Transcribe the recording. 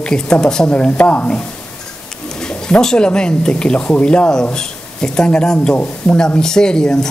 Que está pasando en el PAMI. No solamente que los jubilados están ganando una miseria en